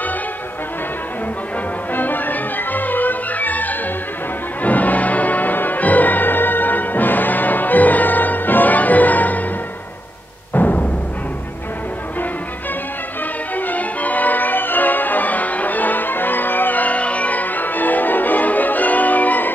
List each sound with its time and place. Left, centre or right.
2.0 s music: left
10.5 s music: left
13.6 s music: left